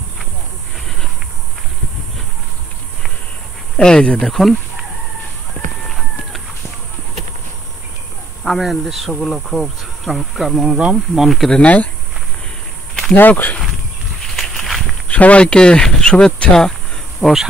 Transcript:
এই যে দেখুন আমের দৃশ্যগুলো খুব চমৎকার, মনোরম, মন কেড়ে নেয়। যাই হোক, সবাইকে শুভেচ্ছা ও।